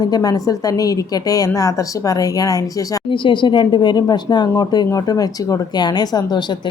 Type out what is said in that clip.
നിന്റെ മനസ്സിൽ തന്നെ ഇരിക്കട്ടെ എന്ന് ആദർശ് പറയുകയാണ്. അതിനുശേഷം രണ്ടുപേരും ഭക്ഷണം അങ്ങോട്ടും ഇങ്ങോട്ടും വെച്ച് കൊടുക്കുകയാണ് സന്തോഷത്തിൽ.